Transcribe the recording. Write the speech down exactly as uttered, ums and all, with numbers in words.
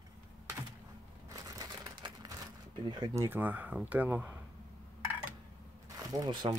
Переходник на антенну. Бонусом.